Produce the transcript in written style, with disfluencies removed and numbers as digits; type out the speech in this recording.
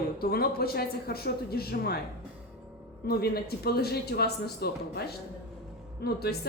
То воно, виходить, хорошо тоді зжимає. Ну, він, типу, лежить у вас на стопах, бачите? Ну, то есть.